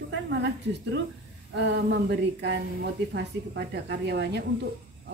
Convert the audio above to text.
Itu kan malah justru memberikan motivasi kepada karyawannya untuk